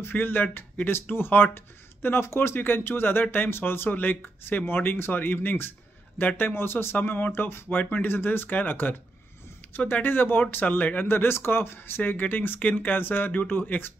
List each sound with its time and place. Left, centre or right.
0.0 s speech: left
10.0 s speech: left
12.0 s speech: left